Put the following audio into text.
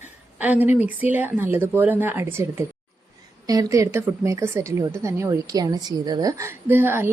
അങ്ങനെ മിക്സിയിൽ നല്ലതുപോലെ ഒന്ന് അടിച്ചെടുത്തിട്ട് നേരത്തെ എടുത്ത ഫുഡ് മേക്കർ സെറ്റിലോട്ട് തന്നെ ഒഴിക്കുകയാണ് ചെയ്തത്. ഇത്.